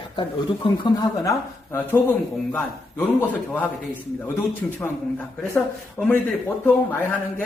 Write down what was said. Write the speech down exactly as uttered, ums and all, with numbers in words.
약간 어두컴컴하거나 어, 좁은 공간 이런 곳을 좋아하게 되어 있습니다. 어두침침한 공간. 그래서 어머니들이 보통 많이 하는 게.